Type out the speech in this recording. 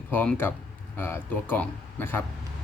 พร้อมกับ ตัวกล่องนะครับ